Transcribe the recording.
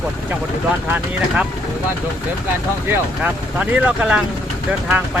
จังหวัดอุดรธานีนะครับ หมู่บ้านส่งเสริมการท่องเที่ยว ครับ ตอนนี้เรากำลังเดินทางไป